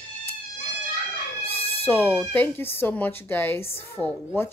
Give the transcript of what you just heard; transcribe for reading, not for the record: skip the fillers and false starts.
So thank you so much, guys, for watching.